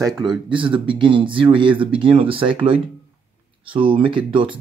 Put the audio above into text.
Cycloid. This is the beginning. 0 here is the beginning of the cycloid. So make a dot.